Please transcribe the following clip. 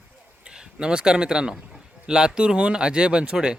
नमस्कार मित्रांनो, लातूरहून अजय बनसोडे.